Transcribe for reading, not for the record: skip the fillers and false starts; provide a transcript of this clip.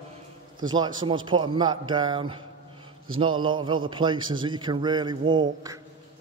There's like someone's put a mat down. There's not a lot of other places that you can really walk.